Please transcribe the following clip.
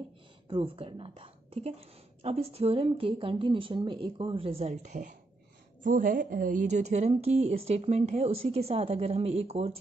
Prove करना था। ठीक है, अब इस थ्योरम के कंटिन्यूशन में एक और रिजल्ट है, वो है ये जो थ्योरम की स्टेटमेंट है उसी के साथ अगर हमें एक और